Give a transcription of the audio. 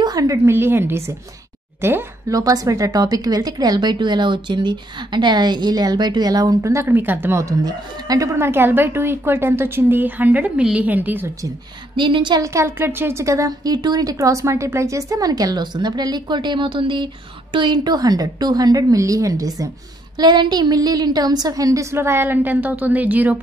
100 milli henries. అయితే low pass filter టాపిక్కి వెళ్తే ఇక్కడ L/2 ఎలా వచ్చింది అంటే ఈ L/2 ఎలా ఉంటుందో అక్కడ మీకు అర్థమవుతుంది. అంటే ఇప్పుడు మనకి L/2 equal ఎంత వచ్చింది? 100 మిల్లీ హెన్రీస్ వచ్చింది. దీని నుంచి ఎల్ క్యాలిక్యులేట్ చేయొచ్చు కదా. ఈ 2ని క్రాస్ మల్టిప్లై చేస్తే మనకి ఎల్ వస్తుంది. అప్పుడు L equal to ఏమవుతుంది? 2 into 100, 200 milli henries. లేదంటే ఈ మిల్లీలు in terms of హెన్రీస్లో రాయాలంటే ఎంత అవుతుంది? 0.